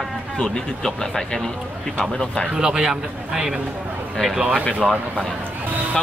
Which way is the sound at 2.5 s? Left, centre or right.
Centre.